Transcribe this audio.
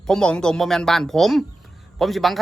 ผมบอกตรงๆ บ่แม่นบ้านผม ผมสิบังคับ